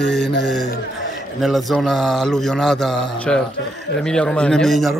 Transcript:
Nella zona alluvionata, certo, Emilia Romagna. In Emilia.